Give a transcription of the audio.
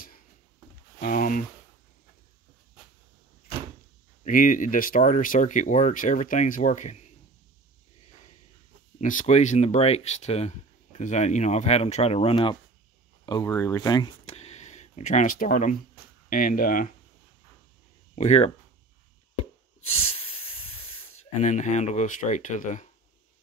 The starter circuit works. Everything's working. And squeezing the brakes to, because I've had them try to run up over everything. I'm trying to start them, and we hear a, and then the handle goes straight to the.